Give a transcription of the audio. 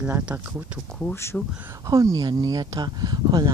Lata kutukushu honianiata.